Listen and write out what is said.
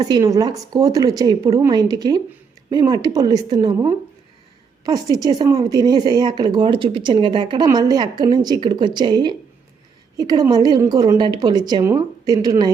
Scene vlogs. కోతులు వచ్చాయి ఇప్పుడు మా ఇంటికి. మేము అరటిపళ్ళు ఇస్తున్నాము. ఫస్ట్ ఇచ్చేసాము, అవి తినేసాయి. అక్కడ గోడ చూపించాను కదా, అక్కడ మళ్ళీ అక్కడ నుంచి ఇక్కడికి వచ్చాయి. ఇక్కడ మళ్ళీ ఇంకో 2 అరటిపళ్ళు ఇచ్చాము, తింటున్నాయి.